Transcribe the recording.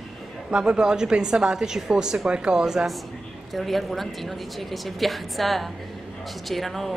Ma voi oggi pensavate ci fosse qualcosa? Sì. In teoria il volantino dice che c'è in piazza, c'erano.